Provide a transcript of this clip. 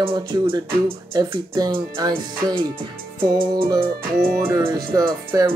I want you to do everything I say. Follow orders, the